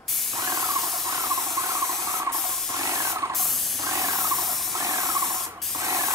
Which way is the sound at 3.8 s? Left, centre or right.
Right.